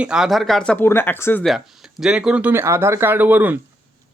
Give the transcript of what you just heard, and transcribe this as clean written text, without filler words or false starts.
आधार कार्डचा पूर्ण ॲक्सेस द्या, जेणेकरून तुम्ही आधार कार्डवरून.